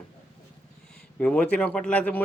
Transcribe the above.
मी Motiram पाटलाचं.